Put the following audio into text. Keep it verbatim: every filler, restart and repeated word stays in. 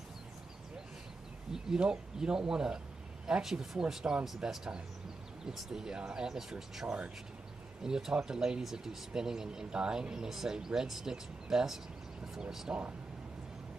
You, you don't you don't want to, actually before a storm's the best time. It's the uh, atmosphere is charged. And you'll talk to ladies that do spinning and, and dyeing, and they say red sticks best before a storm.